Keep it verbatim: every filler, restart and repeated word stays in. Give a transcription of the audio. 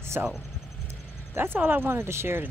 So that's all I wanted to share today.